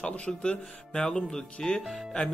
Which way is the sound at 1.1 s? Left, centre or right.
Centre.